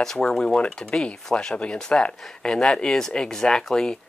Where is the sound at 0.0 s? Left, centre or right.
Centre.